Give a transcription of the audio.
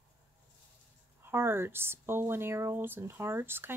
Hearts, bow and arrows and hearts kind.